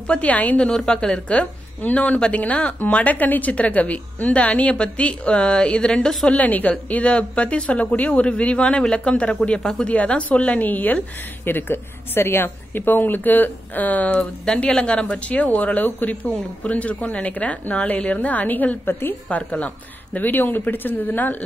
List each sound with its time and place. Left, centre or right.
0.0 s a woman's voice: left
0.6 s a woman's voice: centre
1.8 s a woman's voice: left
6.3 s a woman's voice: left; by 9.8 s centre
9.8 s a woman's voice: left
14.4 s a woman's voice: centre; by 19.1 s left
20.2 s speech: left